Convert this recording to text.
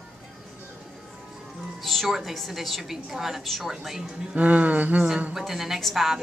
Shortly, so they should be coming up shortly. Mm-hmm. Within the next 5